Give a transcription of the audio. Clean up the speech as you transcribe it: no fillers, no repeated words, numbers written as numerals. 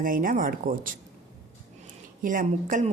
అయినా వాడుకోవచ్చు. ఇలా ముక్కలు.